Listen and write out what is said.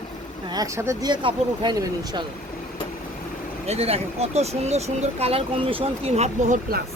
হ্যাঁ, একসাথে দিয়ে কাপড় উঠাই নেবেন ইনশাল্লাহ। এই যে দেখেন কত সুন্দর সুন্দর কালার কম্বিনেশন, 3 হাত বহর প্লাস।